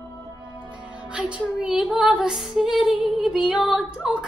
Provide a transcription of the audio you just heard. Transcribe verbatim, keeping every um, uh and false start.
I dream of a city beyond all.